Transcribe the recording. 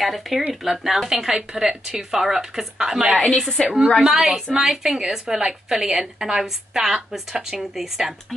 Of period blood now. I think I put it too far up because it needs to sit right at the bottom. My fingers were like fully in, and that was touching the stem.